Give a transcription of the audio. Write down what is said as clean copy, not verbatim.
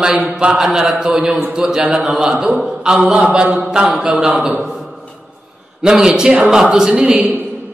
Maimpakan aratonyo untuak jalan Allah tu, Allah barutang ka urang tu. Nan mangecek Allah tu sandiri.